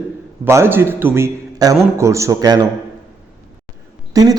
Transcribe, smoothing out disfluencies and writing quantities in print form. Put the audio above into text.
বায়েজিদ, তুমি এমন করছো কেন? তিনি